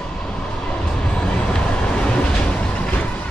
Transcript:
(no speech)